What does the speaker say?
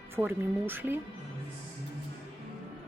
В формі мушлі.